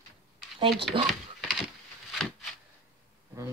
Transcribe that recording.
Thank you.